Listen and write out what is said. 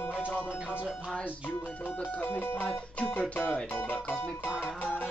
Ate all the cosmic pies. You ate all the cosmic pies. Jupiter ate all the cosmic pies.